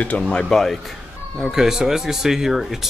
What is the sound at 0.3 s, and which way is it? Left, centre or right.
Speech, centre.